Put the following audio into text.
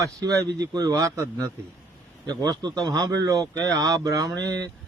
સિવાય બીજી કોઈ વાત જ નથી. એક વસ્તુ તમે સાંભળી લો કે આ બ્રાહ્મણી.